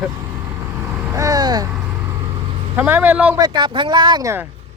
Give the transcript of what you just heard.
เออ ทำไมไม่ลงไปกลับข้างล่างอ่ะ